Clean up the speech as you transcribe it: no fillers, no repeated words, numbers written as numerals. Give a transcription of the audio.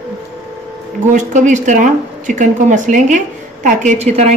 गोश्त को भी इस तरह चिकन को मसलेंगे ताकि अच्छी तरह।